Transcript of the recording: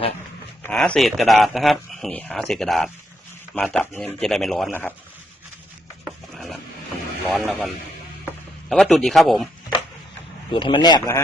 หาเศษกระดาษนะครับ นี่หาเศษกระดาษ มาจับเนี่ยมันจะได้ไม่ร้อนนะครับ ประมาณนั้นร้อนแล้วก็จุดอีกครับผม จุดให้มันแนบนะฮะ